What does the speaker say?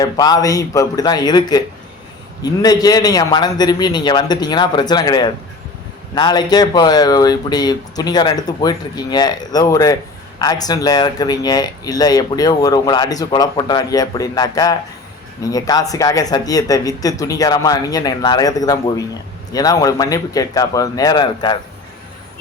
பாதையும் இப்போ இப்படி தான் இருக்குது. இன்றைக்கே நீங்கள் மனம் திரும்பி நீங்கள் வந்துட்டீங்கன்னா பிரச்சனை கிடையாது. நாளைக்கே இப்போ இப்படி துணிகாரம் எடுத்து போயிட்டுருக்கீங்க, ஏதோ ஒரு ஆக்சிடெண்ட்டில் இறக்குறீங்க, இல்லை எப்படியோ ஒரு உங்களை அடித்து கொலை பண்ணுறாங்க அப்படின்னாக்கா, நீங்கள் காசுக்காக சத்தியத்தை விற்று துணிகரமாக நீங்கள் நரகத்துக்கு தான் போவீங்க. ஏன்னா உங்களுக்கு மன்னிப்பு கேட்க அப்போ நேரம் இருக்காது.